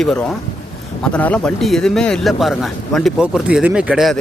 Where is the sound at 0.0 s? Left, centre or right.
Centre.